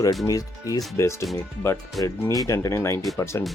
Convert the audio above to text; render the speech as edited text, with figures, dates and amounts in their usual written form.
Red meat is best meat, but red meat అంటేనే 90%